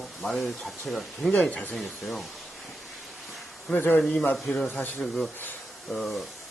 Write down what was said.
말 자체가 굉장히 잘생겼어요. 근데 제가 이 마필은 사실은